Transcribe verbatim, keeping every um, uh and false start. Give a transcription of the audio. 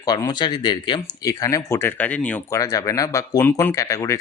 কর্মচারীদেরকে এখানে ভোটের কাজে নিয়োগ করা যাবে না বা কোন কোন ক্যাটাগরির।